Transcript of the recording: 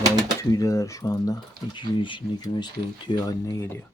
Tüydeler şu anda. 2 gün içinde kümes de tüy haline geliyor.